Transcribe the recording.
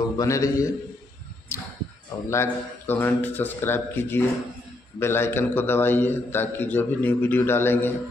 बने रहिए और like comment subscribe कीजिए, बेल आइकन को दबाइए ताकि जो भी न्यू वीडियो डालेंगे।